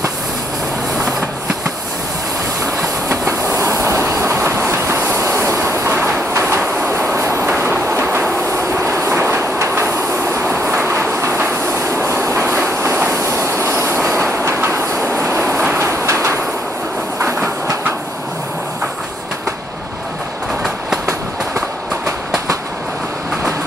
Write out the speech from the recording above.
(no speech)